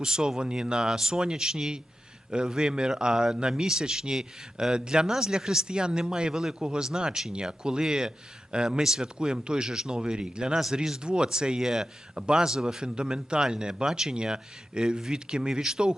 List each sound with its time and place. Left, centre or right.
0.0 s speech: centre